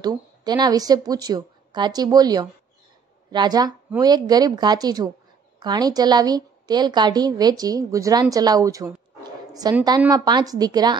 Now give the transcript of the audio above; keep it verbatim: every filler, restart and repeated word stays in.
હતું તેના વિશે પૂછ્યું. ઘાંચી બોલ્યો, રાજા, હું એક ગરીબ ઘાંચી છું. ઘાણી ચલાવી તેલ કાઢી વેચી ગુજરાન ચલાવું છું. સંતાનમાં પાંચ દીકરા.